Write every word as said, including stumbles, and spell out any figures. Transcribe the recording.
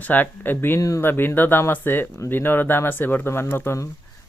শাক, বিন, বিনটার দাম আছে, বিনের দাম আছে বর্তমান নতুন।